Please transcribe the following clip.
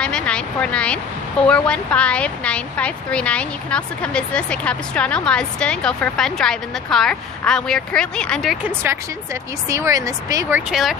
I'm at 949-415-9539. You can also come visit us at Capistrano Mazda and go for a fun drive in the car. We are currently under construction, so if you see we're in this big work trailer.